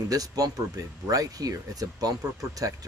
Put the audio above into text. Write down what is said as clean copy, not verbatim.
This bumper bib right here, it's a bumper protector.